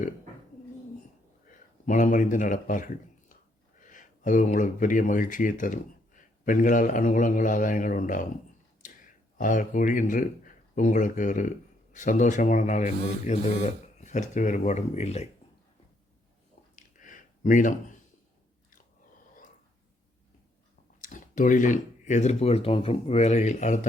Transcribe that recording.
மனமறிந்து நடப்பார்கள். அது உங்களுக்கு பெரிய மகிழ்ச்சியை தரும். பெண்களால் அனுகூலங்கள், ஆதாயங்கள் உண்டாகும். ஆக கூடி இன்று உங்களுக்கு ஒரு சந்தோஷமான நாள் என்பதில் எந்தவித கருத்து வேறுபாடும் இல்லை. மீனம், தொழிலில் எதிர்ப்புகள் தோன்றும். வேலையில் அழுத்தம்.